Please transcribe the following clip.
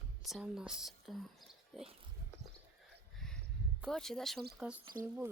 Це у нас. Ой. Коротше, далі вам показувати не буду.